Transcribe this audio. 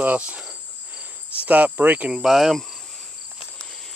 I'll stop breaking by them.